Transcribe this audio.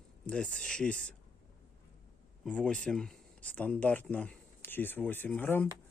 Десь 6-8, стандартно 6-8 грам.